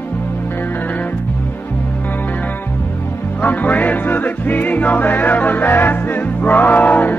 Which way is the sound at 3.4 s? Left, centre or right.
Left.